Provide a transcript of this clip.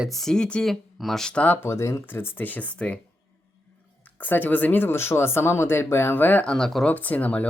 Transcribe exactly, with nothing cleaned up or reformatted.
City, масштаб один к тридцяти шести. Кстати, ви замітили, що сама модель B M W, а на коробці намальовано.